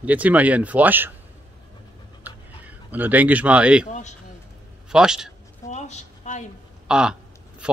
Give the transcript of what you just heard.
Jetzt sind wir hier in Forsch. Und da denke ich mal, ey. Forchheim. Forscht? Forchheim. Ah,